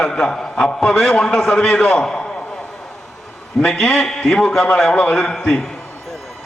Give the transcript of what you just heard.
அதுதான். அப்பவே 1.5%. இன்னைக்கு திமுக மேல எவ்வளவு அதிருப்தி.